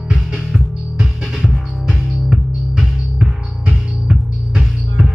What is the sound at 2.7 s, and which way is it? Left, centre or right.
Music, centre.